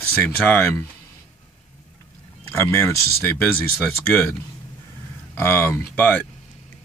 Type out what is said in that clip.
The same time, I managed to stay busy, so that's good. But